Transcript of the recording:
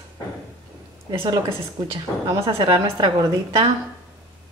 Eso es lo que se escucha. Vamos a cerrar nuestra gordita.